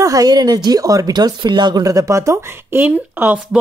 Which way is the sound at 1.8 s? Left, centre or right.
Right.